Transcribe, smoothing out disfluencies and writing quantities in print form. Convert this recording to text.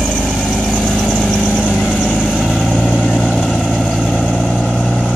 (no speech)